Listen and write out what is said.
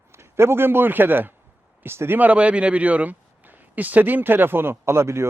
Ve bugün bu ülkede istediğim arabaya binebiliyorum, istediğim telefonu alabiliyorum.